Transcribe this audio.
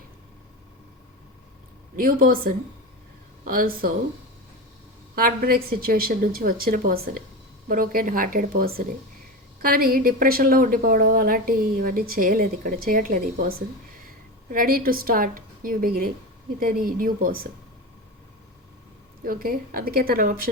New person also heart break situation నుంచి వచ్చిన పర్సనే, broken hearted పర్సనే. కానీ డిప్రెషన్లో ఉండిపోవడం అలాంటివన్నీ చేయలేదు, ఇక్కడ చేయట్లేదు ఈ person. Ready to start new beginning with any new person. Okay, అందుకే తన ఆప్షన్.